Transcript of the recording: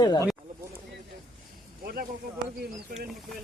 బోర్లకు ఒక్కొక్క బోరుకి 30,000 30,000.